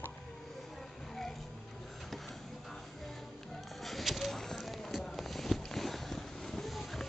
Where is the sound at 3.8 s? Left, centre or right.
Centre.